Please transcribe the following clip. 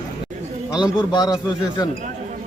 Alampur bar association.